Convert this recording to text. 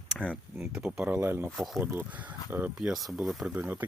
Типу паралельно по ходу п'єси були придумані.